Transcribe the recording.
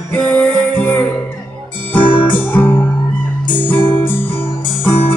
Yeah, yeah.